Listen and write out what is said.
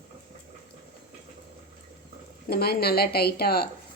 இந்த மாதிரி நல்லா டைட்டாக.